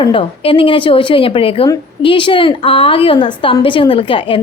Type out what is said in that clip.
ഉണ്ടോ എന്നിങ്ങനെ ചോദിച്ചു കഴിഞ്ഞപ്പോഴേക്കും ഈശ്വരൻ ആകെ ഒന്ന് സ്തംഭിച്ചു നിൽക്കുക.